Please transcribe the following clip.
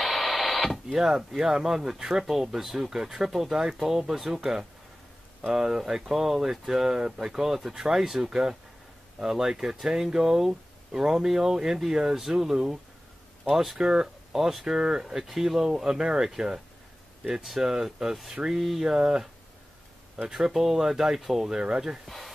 Yeah, I'm on the triple bazooka, triple dipole bazooka. I call it the Trizooka, like a Tango, Romeo, India, Zulu, Oscar, Oscar, Kilo, America. It's a triple dipole there, Roger.